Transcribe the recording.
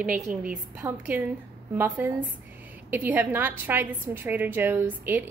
Making these pumpkin muffins. If you have not tried this from Trader Joe's, it